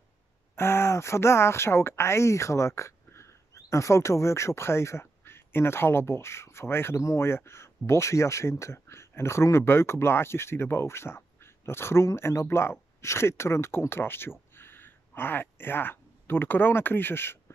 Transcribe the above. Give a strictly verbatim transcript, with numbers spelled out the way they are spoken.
Uh, vandaag zou ik eigenlijk een fotoworkshop geven in het Hallerbos. Vanwege de mooie boshyacinten en de groene beukenblaadjes die erboven staan. Dat groen en dat blauw. Schitterend contrast, joh. Maar ja, door de coronacrisis.